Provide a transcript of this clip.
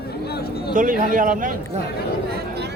40 ভাঙি আলাম নাই।